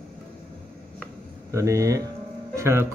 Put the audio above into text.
ตัวนี้ชา